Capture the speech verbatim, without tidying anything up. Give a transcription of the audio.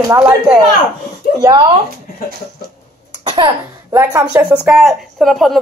Not like that. Y'all. Like, comment, share, subscribe. Turn up on the